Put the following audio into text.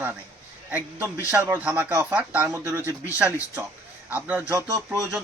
নেই। একদম বিশাল বড় ধামাকা অফার, তার মধ্যে রয়েছে বিশাল স্টক। আপনার যত প্রয়োজন।